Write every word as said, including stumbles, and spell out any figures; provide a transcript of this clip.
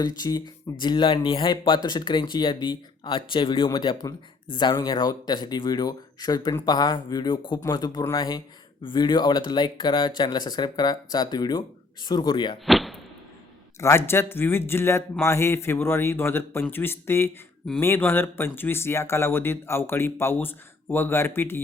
ची जिल्हा निहाय पात्र शेतकऱ्यांची यादी आजच्या व्हिडिओमध्ये आपण जाणून घेणार आहोत. त्यासाठी व्हिडिओ शेवटपर्यंत पहा. व्हिडिओ खूप महत्त्वपूर्ण आहे. व्हिडिओ आवडला तर लाईक करा, चॅनलला सबस्क्राईब करा. चला, व्हिडिओ सुरू करूया. राज्यात विविध जिल्ह्यात माहे फेब्रुवारी दोन हजार पंचवीस ते मे दोन हजार पंचवीस या कालावधीत अवकाळी पाऊस व गारपीट.